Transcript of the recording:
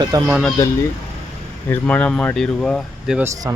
ಶತಮಾನದಲ್ಲಿ ನಿರ್ಮಾಣ ಮಾಡಿರುವ ದೇವಸ್ಥಾನ.